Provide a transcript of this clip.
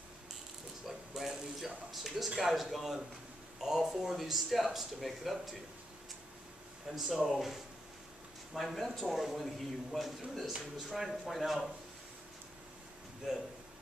Looks like a brand new job. So this guy's gone all four of these steps to make it up to you. And so my mentor, when he went through this, he was trying to point out that